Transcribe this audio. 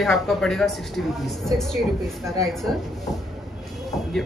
आपका पड़ेगा 60 rupees. 60 rupees का, राइट सर। ये।